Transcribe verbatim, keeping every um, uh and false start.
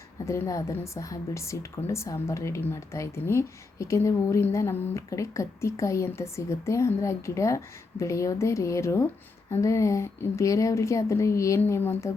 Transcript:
ಅದರಿಂದ ಅದನ್ನು ಸಹ ಬಿಡಿಸಿಟ್ಕೊಂಡು ಸಾಂಬಾರು ರೆಡಿ ಮಾಡ್ತಾಯಿದ್ದೀನಿ. ಏಕೆಂದರೆ ಊರಿಂದ ನಮ್ಮ ಕಡೆ ಕತ್ತಿಕಾಯಿ ಅಂತ ಸಿಗುತ್ತೆ. ಅಂದರೆ ಆ ಗಿಡ ಬೆಳೆಯೋದೇ ರೇರು. ಅಂದರೆ ಬೇರೆಯವರಿಗೆ ಅದನ್ನು ಏನು ನೇಮ್ ಅಂತ.